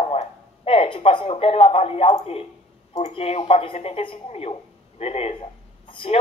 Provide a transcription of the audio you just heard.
É, tipo assim, eu quero avaliar o quê? Porque eu paguei 75 mil, beleza. Se eu